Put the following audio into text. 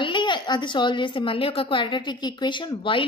మళ్ళీ అది సాల్వ్ చేస్తే మళ్ళీ ఒక quadratic equation why.